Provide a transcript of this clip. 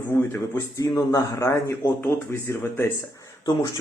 Нервуєте, ви постійно на грані, от-от ви зірветеся. Тому що